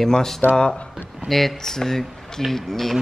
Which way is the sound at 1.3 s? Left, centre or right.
Centre.